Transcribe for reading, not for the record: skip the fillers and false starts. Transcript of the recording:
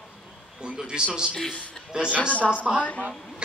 Und Odysseus rief: Wer es findet, darf es behalten.